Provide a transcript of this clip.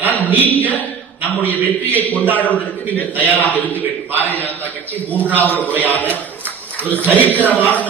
நீங்க நம்முடைய வெற்றியை கொண்டாடுவதற்கு நீங்கள் தயாராக இருக்க வேண்டும். பாரதிய ஜனதா கட்சி மூன்றாவது முறையாக ஒரு சரித்திரமாக.